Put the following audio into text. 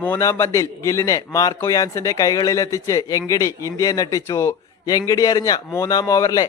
3-ാം പന്തിൽ ഗില്ലിനെ Marco യാൻസന്റെ കൈകളിലെത്തിച്ച് Ngidi ഇന്ത്യയെ ഞെട്ടിച്ചു. എങ്കിടി എറിഞ്ഞ 3-ാം ഓവറിലെ